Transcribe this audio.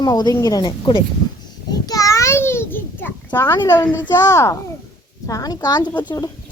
ஒதுங்கிறேன்னு குடு. சாணியில் விழுந்துருச்சா? சாணி காஞ்சி போச்சு விடு.